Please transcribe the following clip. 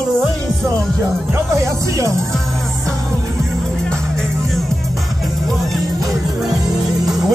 The rain songs, y'all. Y'all go ahead, I see y'all.